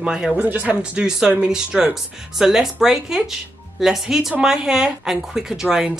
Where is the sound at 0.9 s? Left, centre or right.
Centre.